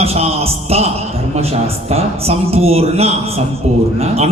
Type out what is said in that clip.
Sastha. Dharmasastha. Sampoorna. Sampoorna.